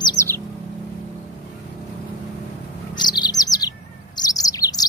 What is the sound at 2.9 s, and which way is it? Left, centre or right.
Chirp, centre.